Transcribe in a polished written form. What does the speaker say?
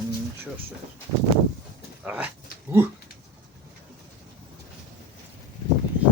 Нічого, що. А, ух.